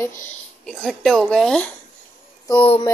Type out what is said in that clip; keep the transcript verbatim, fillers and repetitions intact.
इकट्ठे हो गए हैं। तो मैं।